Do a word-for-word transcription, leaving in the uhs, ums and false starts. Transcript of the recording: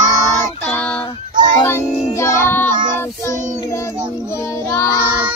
Punjab Sindh Gujarat.